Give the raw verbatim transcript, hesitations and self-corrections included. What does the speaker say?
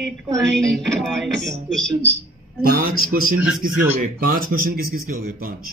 Five. Questions. पांच question किस किस के हो गए? पांच क्वेश्चन किस किस के हो गए? पांच।